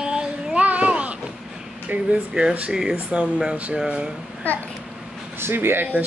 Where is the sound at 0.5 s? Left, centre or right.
Right.